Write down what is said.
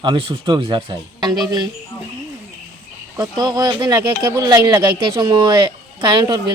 আমি সুষ্ঠু বিচার চাই। বেবি গত কয়েকদিন আগে কেবল লাইন লাগাইতে সময় কারেন্টর বিল।